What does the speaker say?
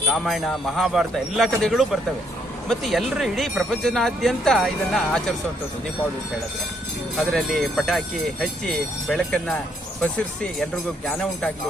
ರಾಮಾಯಣ, ಮಹಾಭಾರತ ಎಲ್ಲ ಕಥೆಗಳು ಬರ್ತವೆ. ಮತ್ತು ಎಲ್ಲರೂ ಇಡೀ ಪ್ರಪಂಚನಾದ್ಯಂತ ಇದನ್ನು ಆಚರಿಸುವಂಥದ್ದು ದೀಪಾವಳಿ ಅಂತ ಹೇಳಿದ್ರೆ. ಅದರಲ್ಲಿ ಪಟಾಕಿ ಹಚ್ಚಿ ಬೆಳಕನ್ನು ಪಸರಿಸಿ ಎಲ್ರಿಗೂ ಜ್ಞಾನ ಉಂಟಾಗಲಿ.